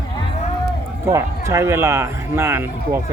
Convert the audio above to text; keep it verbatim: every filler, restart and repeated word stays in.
ก็ใช้เวลานานกว่า